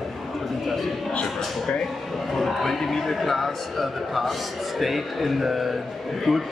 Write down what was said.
It was interesting. Super. Okay. For the 20-meter class, the task stayed in a good